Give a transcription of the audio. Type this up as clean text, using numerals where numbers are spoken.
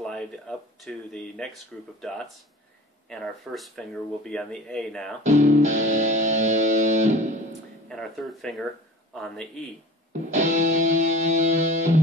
Slide up to the next group of dots, and our first finger will be on the A now, and our third finger on the E.